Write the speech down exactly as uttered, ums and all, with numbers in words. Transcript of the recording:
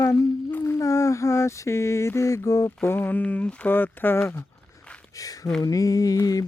কান্না হাসির গোপন কথা শুনি।